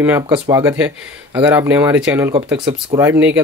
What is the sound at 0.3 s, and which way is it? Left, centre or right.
Speech, centre.